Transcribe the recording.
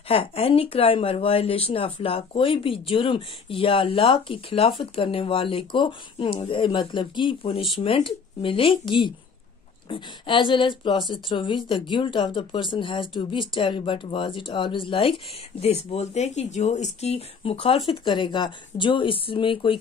है। Any crime or violation of law, कोई भी जुर्म या लॉ की खिलाफत करने वाले को मतलब कि पनिशमेंट मिलेगी। As well as process through which the guilt of the person has to be established, but was it always like this? बोलते हैं कि जो इसकी मुखालफत करेगा, जो इसमें कोई।